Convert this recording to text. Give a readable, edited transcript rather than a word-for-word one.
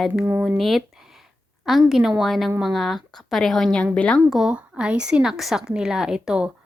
Ngunit ang ginawa ng mga kapareho niyang bilanggo ay sinaksak nila ito.